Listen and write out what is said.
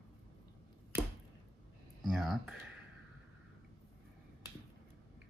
Nějak.